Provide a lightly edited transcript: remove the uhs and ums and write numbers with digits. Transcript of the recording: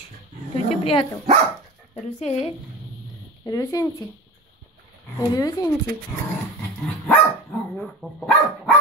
Туйте, приятел. Русе. Русенце. Русенце.